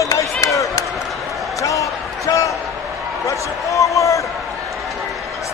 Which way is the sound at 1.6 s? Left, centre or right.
Left.